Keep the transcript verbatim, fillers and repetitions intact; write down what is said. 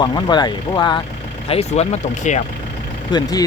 ว้างมันบ่ได้เพราะว่าไถสวนมันต้องแคบ พื้นที่